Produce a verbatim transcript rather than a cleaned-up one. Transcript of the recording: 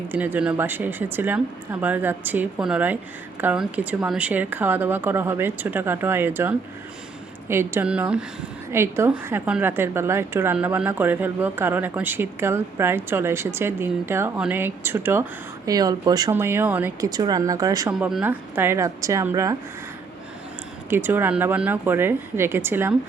একদিনের জন্য বাসায় এসেছিলাম, আবার যাচ্ছি পুনরায়, কারণ কিছু মানুষের খাওয়া দাওয়া করা হবে, ছোটোখাটো আয়োজন, এর জন্য। এই তো এখন রাতের বেলা একটু রান্নাবান্না করে ফেলবো, কারণ এখন শীতকাল প্রায় চলে এসেছে, দিনটা অনেক ছোট, এই অল্প সময়েও অনেক কিছু রান্না করা সম্ভব না। তাই রাত্রে আমরা কিছু রান্নাবান্না করে রেখেছিলাম।